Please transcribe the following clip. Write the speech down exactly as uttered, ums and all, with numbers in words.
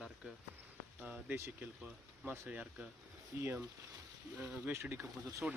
अर्क, अ, देशी केल्प, मासळी अर्क, E M, waste decomposer सोडणे.